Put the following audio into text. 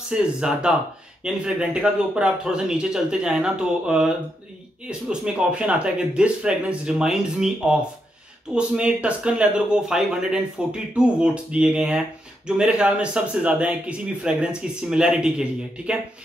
सबसे ज़्यादा, यानी फ्रेग्रेंटिका के ऊपर आप थोड़ा सा नीचे चलते जाएं ना तो उसमें एक ऑप्शन आता है कि this fragrance reminds me of, तो उसमें टस्कन लेदर को 542 वोट्स दिए गए हैं, जो मेरे ख्याल में सबसे ज़्यादा है किसी भी फ्रेग्रेंस की सिमिलैरिटी के लिए, ठीक है।